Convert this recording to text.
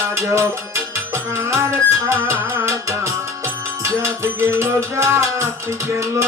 আজব কারখানা, জাত গেল জাত গেল।